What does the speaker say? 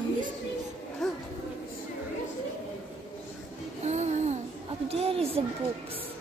Up there is the books.